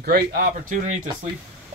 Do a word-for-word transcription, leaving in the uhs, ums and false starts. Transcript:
Great opportunity to sleep.